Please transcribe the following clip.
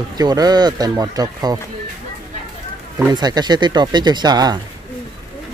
Chùa đó tại một trọc khâu. Thì mình xài cái xe tới trò bé cho xa.